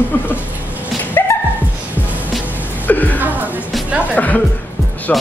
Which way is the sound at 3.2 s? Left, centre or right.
Right.